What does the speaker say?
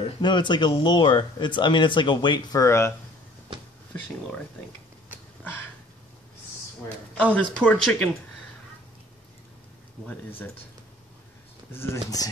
No, it's like a lure. It's like a weight for a fishing lure, I think. I swear. Oh, this poor chicken. What is it? This is insane.